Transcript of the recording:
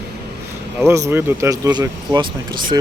Але з виду теж дуже класний, красивий.